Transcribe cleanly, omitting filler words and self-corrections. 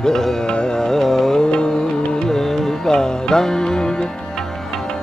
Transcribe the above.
का रंग।